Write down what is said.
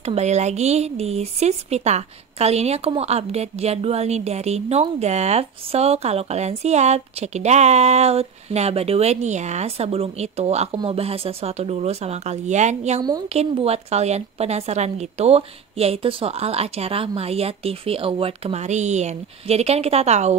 Kembali lagi di Sisvita. Kali ini aku mau update jadwal nih dari Nongaf. So, kalau kalian siap, check it out. Nah, by the way nih ya, sebelum itu aku mau bahas sesuatu dulu sama kalian yang mungkin buat kalian penasaran gitu, yaitu soal acara Maya TV Award kemarin. Jadi kan kita tahu